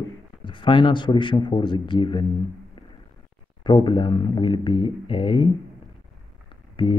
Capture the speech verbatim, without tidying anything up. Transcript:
The final solution for the given problem will be A, B.